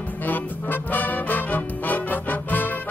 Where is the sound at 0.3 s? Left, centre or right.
Left.